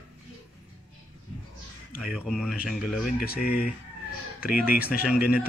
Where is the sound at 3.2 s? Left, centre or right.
Left.